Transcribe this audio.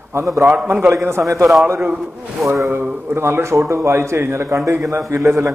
അന്ന് ബ്രാഡ്മൻ കളിക്കുന്ന സമയത്ത് ഒരാളൊരു നല്ല ഷോട്ട് വായിച്ചു കഴിഞ്ഞാൽ കണ്ടിരിക്കുന്ന ഫീൽഡേഴ്സ് എല്ലാം.